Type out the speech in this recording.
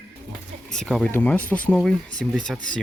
Цікавий доместос новий 77.